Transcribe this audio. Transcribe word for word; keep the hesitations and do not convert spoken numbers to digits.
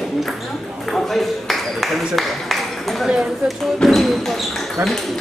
Ja, det kan vi selv. Nej, han fører to i. Gør han?